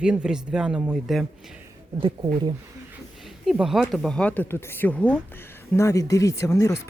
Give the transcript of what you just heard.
Він в різдвяному йде декорі. І багато-багато тут всього. Навіть дивіться, вони.